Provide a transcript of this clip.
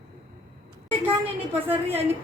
Kani ni Pasaria ini.